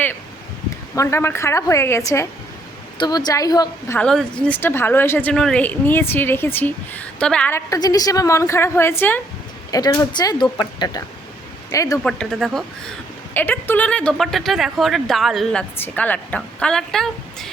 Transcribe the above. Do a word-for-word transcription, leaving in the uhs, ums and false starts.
মনটা আমার খারাপ হয়ে গেছে। তবু যাই হোক, ভালো জিনিসটা ভালো এসে জন্য নিয়েছি, রেখেছি। তবে আর একটা জিনিস আমার মন খারাপ হয়েছে, এটার হচ্ছে দোপাট্টাটা। এই দোপাট্টাটা দেখো, এটার তুলনায় দোপাট্টাটা দেখো, ওটা ডাল লাগছে কালারটা কালারটা।